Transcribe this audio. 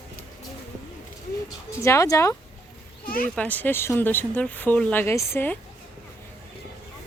যাও যাও। দুই পাশে সুন্দর সুন্দর ফুল লাগাইছে।